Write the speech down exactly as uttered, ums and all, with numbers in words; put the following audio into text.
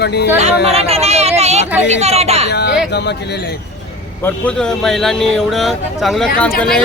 लाख मराठा नाही, आता एक कोटी मराठा. जमा केलेले आहेत. भरपूर महिलांनी एवढं चांगलं काम केलं.